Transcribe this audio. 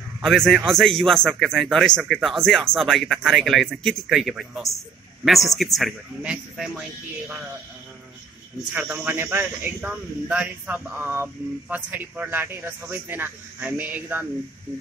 अब चाहिँ अझै युवा सबके चाहिँ दरै सबके त अझै सहभागिता कराइके लागि चाहिँ के कहि के भयो, मेसेज के छाडी भयो? मेसेज चाहिँ मैले के छाड्दम गर्ने पर एकदम दरै सब पछाडि पर्लाटे र सबैजना हामी एकदम।